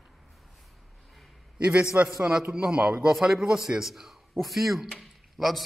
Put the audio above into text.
E ver se vai funcionar tudo normal. Igual eu falei para vocês, o fio lá do